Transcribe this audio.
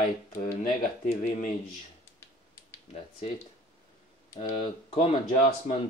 Negative image, that's it. Comb adjustment.